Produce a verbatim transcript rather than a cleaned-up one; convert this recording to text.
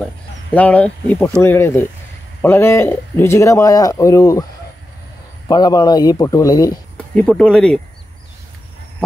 ഇതാണ് ഈ പൊട്ടുവെള്ളരിയുടെ ഇത്. വളരെ രുചികരമായ ഒരു പഴമാണ് ഈ പൊട്ടുവെള്ളരി. ഈ പൊട്ടുവെള്ളരി.